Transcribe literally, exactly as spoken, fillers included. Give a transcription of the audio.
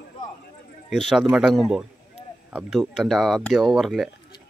ഇർഷാദ് മടങ്ങുമ്പോൾ അബ്ദു തന്റെ ആദ്യ ഓവറിലെ.